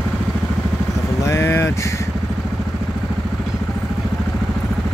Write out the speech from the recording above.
Avalanche.